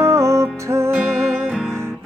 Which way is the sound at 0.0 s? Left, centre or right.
Right.